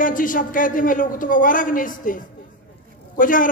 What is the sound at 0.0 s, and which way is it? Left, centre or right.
A man's voice, left.